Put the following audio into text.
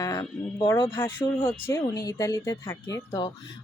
বড় ভাসুর হচ্ছে উনি ইতালিতে থাকে, তো।